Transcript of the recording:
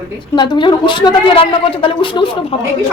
না, তুমি যখন উষ্ণতা দিয়ে রান্না করছো তাহলে উষ্ণ উষ্ণ ভাব।